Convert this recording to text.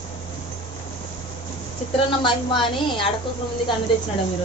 చిత్రాన్న మహిమ అని అడగక ముందుకు అన్ని తెచ్చినాడు మీరు.